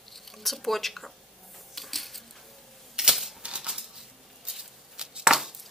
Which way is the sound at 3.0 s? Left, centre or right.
Centre.